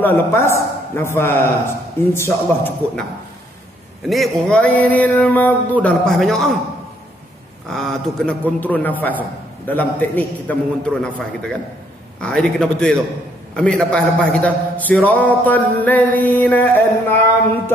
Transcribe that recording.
Lepas nafas. Insya-Allah cukup nak. Ini ghairil maghdubi dah lepas banyak ah. Tu kena kontrol nafas tu. Dalam teknik kita mengontrol nafas kita kan. Ini kena betul tu. Ambil nafas lepas kita. Siratal ladzina an'amta.